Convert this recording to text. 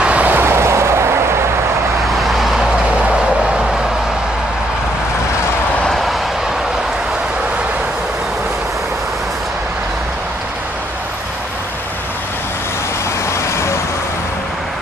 (no speech)